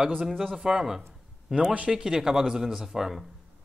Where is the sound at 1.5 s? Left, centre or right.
Right.